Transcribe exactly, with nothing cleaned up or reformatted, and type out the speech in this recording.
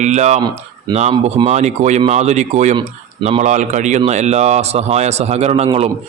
എല്ലാം നാം ബഹുമാനിക്കുകയും ആദരിക്കുകയും നമ്മളാൽ കഴിയുന്ന എല്ലാ സഹായ സഹകരണങ്ങളും.